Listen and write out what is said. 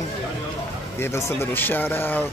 Gave us a little shout out.